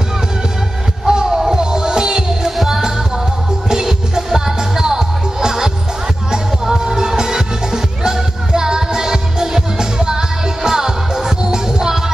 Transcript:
โอ้โหนี่หรือบางกอกพิษกับบ้านนอกมันหลายหลายวา รถราและก็วุ่นวายมากกว่าฝูงควาย